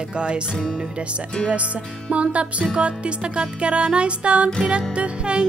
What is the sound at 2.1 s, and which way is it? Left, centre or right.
Music, right.